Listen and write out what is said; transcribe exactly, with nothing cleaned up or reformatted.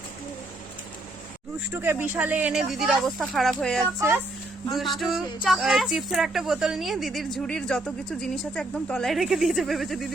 দুষ্টুকে বিশালে এনে দিদির অবস্থা খারাপ হয়ে যাচ্ছে। দুষ্টু চিপসের একটা বোতল নিয়ে দিদির ঝুড়ির যত কিছু জিনিস আছে একদম তলায় রেখে দিয়েছে, ভেবেছে দিদি।